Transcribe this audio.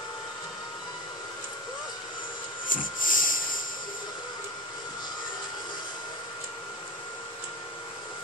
(no speech)